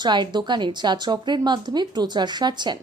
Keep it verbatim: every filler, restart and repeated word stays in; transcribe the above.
চায়ের দোকানে চা চক্রের মাধ্যমে প্রচার সারছেন।